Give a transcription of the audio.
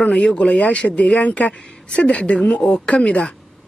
Dooranayo golayaasha deegaanka saddex degmo oo ka mid ah.